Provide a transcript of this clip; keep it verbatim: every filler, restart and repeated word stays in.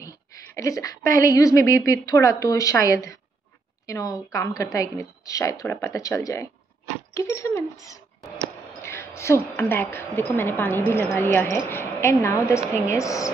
At least पहले use में भी, भी थोड़ा तो शायद you know काम करता है कि नहीं, शायद थोड़ा पता चल जाए। Give it a minutes. So I am back. देखो, मैंने पानी भी लगा लिया है and now this thing is.